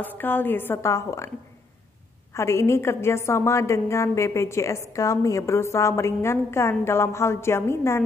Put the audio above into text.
Kali setahun. Hari ini kerjasama dengan BPJS kami berusaha meringankan dalam hal jaminan.